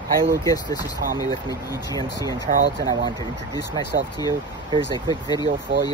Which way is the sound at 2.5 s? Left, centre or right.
Right.